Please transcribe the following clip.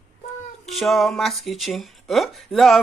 Chioma's Kitchen. Oh, love.